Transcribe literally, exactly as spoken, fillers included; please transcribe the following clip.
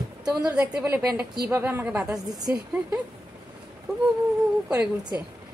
তো বন্ধুরা দেখতে পেলে প্যানটা কিভাবে আমাকে বাতাস দিচ্ছে, করে ঘুরছে।